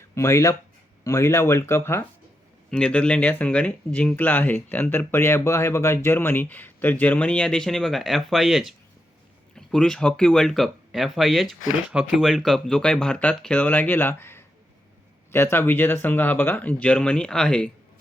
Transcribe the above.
महिला महिला world cup हा नेदरलँड या संघाने जिंकला आहे. त्यानंतर पर्याय ब आहे बघा जर्मनी. तर जर्मनी या देशाने बघा FIH पुरुष hockey world cup, FIH पुरुष hockey world cup जो काही भारतात खेळवला गेला, त्याचा विजेता संघ हा बघा जर्मनी आहे.